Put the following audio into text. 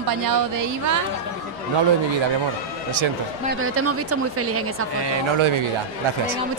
Acompañado de Iva. No hablo de mi vida, mi amor, lo siento. Bueno, pero te hemos visto muy feliz en esa foto. No hablo de mi vida, gracias. Venga,